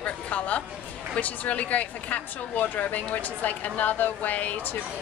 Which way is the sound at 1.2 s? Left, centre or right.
Left.